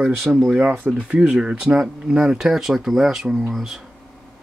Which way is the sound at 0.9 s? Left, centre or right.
Centre.